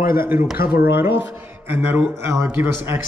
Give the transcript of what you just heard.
That little cover right off, and that'll give us access.